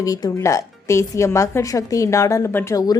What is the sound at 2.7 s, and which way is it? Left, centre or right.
Speech, left.